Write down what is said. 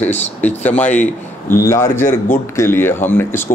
इस इज्तिमाई larger good के लिए हमने इसको।